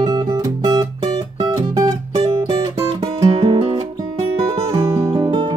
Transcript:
(no speech)